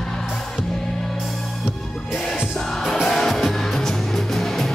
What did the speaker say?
It's all.